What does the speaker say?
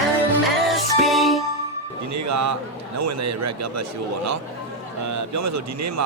MSB ဒီနေ့ကနတ်ဝင်တဲ့ရဲ့ red carpet show ပေါ့နော်။အဲပြောမယ်ဆိုဒီနေ့မှာ။